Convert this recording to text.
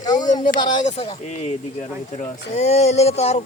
এই এমনি বাড়ায় গেছে গা। এই এদিকে আর ভিতরে আছে। এই লেগে তো আরো।